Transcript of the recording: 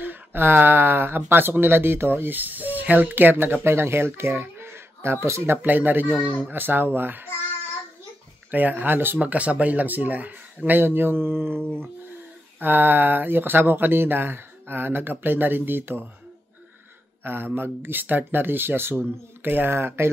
Ang pasok nila dito is healthcare, nag-apply ng healthcare. Tapos in-apply na rin yung asawa. Kaya halos magkasabay lang sila. Ngayon yung kasama ko kanina, nag-apply na rin dito. Mag-start na rin siya soon. Kaya kailangan